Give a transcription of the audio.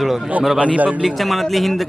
बरोबर. आणि ही पब्लिकच्या मनातली हिंद.